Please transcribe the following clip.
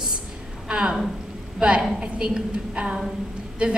But I think the